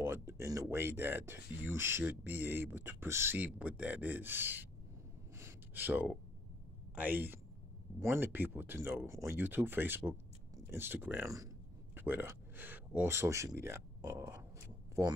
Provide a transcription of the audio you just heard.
Or in the way that you should be able to perceive what that is. So I wanted people to know on YouTube, Facebook, Instagram, Twitter, all social media formats.